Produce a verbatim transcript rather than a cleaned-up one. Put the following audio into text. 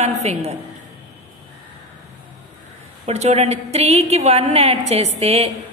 One finger. ఇప్పుడు చూడండి, త్రీకి వన్ యాడ్ చేస్తే.